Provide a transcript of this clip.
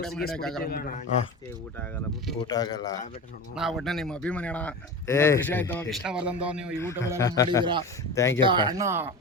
ಮಾಡೋಕ್ಕಾಗಲ್ಲ. ಜಾಸ್ತಿ ಊಟ ಆಗಲ್ಲ. ಊಟ ಆಗಲ್ಲ. ನಾ ಒಟ್ಟ ನಿಮ್ಮ ಅಭಿಮಾನಿ ಅಣ್ಣ. ಏ. ಖುಷಿ ಆಯ್ತು ವಿಷ್ಣುವರ್ಧನ್ದು, ನೀವು ಯೂಟ್ಯೂಬ್ ಎಲ್ಲ ಮಾಡಿದ್ದೀರಾ. Thank you. ಅಣ್ಣ.